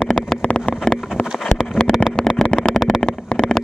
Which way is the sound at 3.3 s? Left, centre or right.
Left.